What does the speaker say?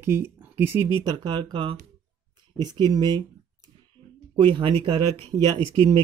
कि किसी भी प्रकार का स्किन में कोई हानिकारक या स्किन में।